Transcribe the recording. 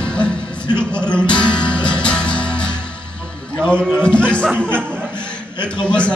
სიყვარული. გაუნარდა ეს ეტყობა.